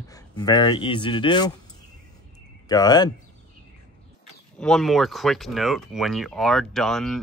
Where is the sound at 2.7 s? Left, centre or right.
Centre.